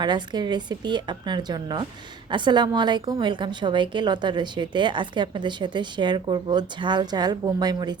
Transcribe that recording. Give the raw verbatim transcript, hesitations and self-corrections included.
আর আজকের রেসিপি আপনার জন্য। আসসালামু আলাইকুম, welcome সবাইকে লতার রেসিপিতে। আজকে আপনাদের সাথে শেয়ার করব ঝাল ঝাল বোম্বাই মরিচ।